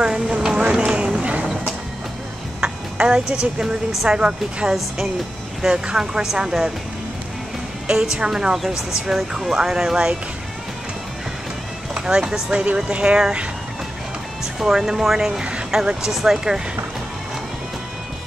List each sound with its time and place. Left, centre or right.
0.0 s a sound: centre
1.2 s music: right
2.6 s a sound: right
4.1 s speech: right
5.9 s speech: centre
7.8 s speech: right
12.0 s speech: centre
12.9 s speech: right
14.4 s speech: centre
16.1 s speech: centre